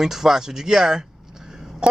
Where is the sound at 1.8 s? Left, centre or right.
Centre.